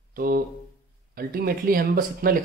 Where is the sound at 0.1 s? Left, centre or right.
Right.